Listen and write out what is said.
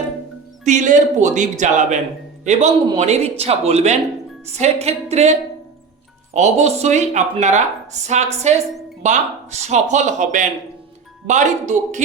তিলের প্রদীপ জ্বালাবেন এবং মনের ইচ্ছা বলবেন, সেক্ষেত্রে অবশ্যই আপনারা সাকসেস বা সফল হবেন। বাড়ির দক্ষিণ।